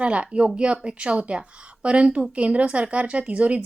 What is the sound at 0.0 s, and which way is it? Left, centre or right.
A woman's voice, right.